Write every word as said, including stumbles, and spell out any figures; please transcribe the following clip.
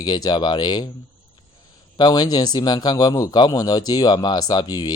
ခဲ့ကြပါတယ်။ပတ်ဝန်းကျင်စီမံခန့်ခွဲမှုကောင်းမွန်သောကျေးရွာမှအစပြု၍